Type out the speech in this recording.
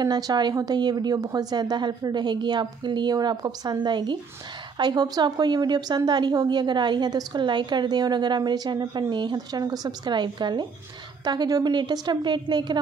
करना चाह रहे हो तो ये वीडियो बहुत ज़्यादा हेल्पफुल रहेगी आपके लिए और आपको पसंद आएगी। I hope so आपको ये वीडियो पसंद आ रही होगी। अगर आ रही है तो उसको लाइक कर दें और अगर आप मेरे चैनल पर नए हैं तो चैनल को सब्सक्राइब कर लें ताकि जो भी लेटेस्ट अपडेट लेकर।